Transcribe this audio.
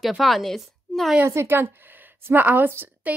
Gefahren ist. Naja, sieht ganz mal aus.